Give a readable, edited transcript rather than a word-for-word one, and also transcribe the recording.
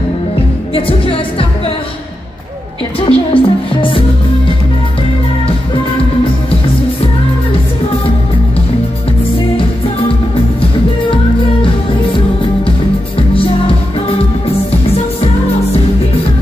Il y a tout qui reste à faire. Il y a tout qui reste à faire. Sur le sable, le ciment, c'est le temps, plus loin que l'horizon. J'avance sans savoir ce qui.